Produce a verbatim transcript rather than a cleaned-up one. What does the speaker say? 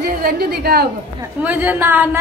मुझे संजू दिखाओ, मुझे नहाना।